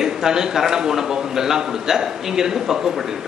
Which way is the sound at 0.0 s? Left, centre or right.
Centre.